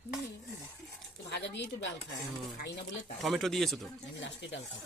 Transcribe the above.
তো ভাজা দিয়েই তো ডাল খাই, আমি তো খাই না বলে তাই। টমেটো দিয়েছো তো? আমি লাস্টে ডাল খাই।